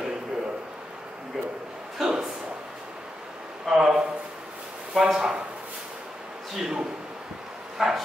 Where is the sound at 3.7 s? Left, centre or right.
Centre.